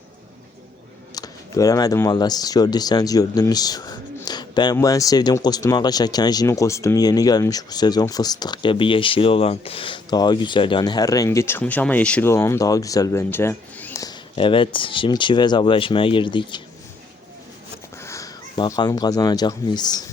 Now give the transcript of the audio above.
Göremedim vallahi, siz gördüyseniz gördünüz. Benim bu en sevdiğim kostüm arkadaşlar, Kenji'nin kostümü yeni gelmiş bu sezon, fıstık gibi yeşil olan daha güzel yani, her rengi çıkmış ama yeşil olan daha güzel bence. Evet, şimdi çift hesaplaşmaya girdik. Bakalım kazanacak mıyız?